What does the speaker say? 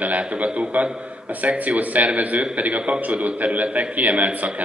A látogatókat, a szekciós szervezők pedig a kapcsolódó területek kiemelt.